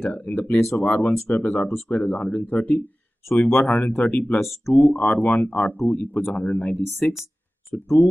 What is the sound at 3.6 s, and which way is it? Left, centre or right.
Speech, left.